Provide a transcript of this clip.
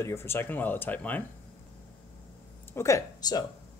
Video for a second while I type mine. Okay, so.